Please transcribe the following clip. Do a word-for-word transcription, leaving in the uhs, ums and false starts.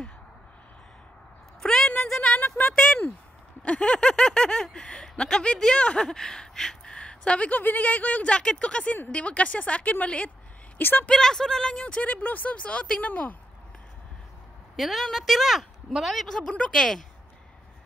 Friend, nandyan na anak natin. Naka-video. Sabi ko, binigay ko yung jacket ko kasi di magkasya sa akin, maliit. Isang piraso na lang yung cherry blossoms. Oh, tingnan mo. Yan na lang natira. Marami pa sa bundok eh.